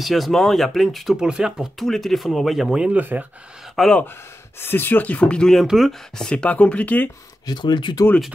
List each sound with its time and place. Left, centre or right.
0.0 s speech: centre
1.9 s speech: centre; by 3.3 s right
3.7 s speech: centre
4.6 s speech: left
7.4 s speech: left